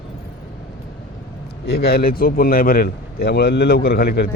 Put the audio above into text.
हे काय लय चोपून नाही भरेल, त्यामुळे लय लवकर खाली करते.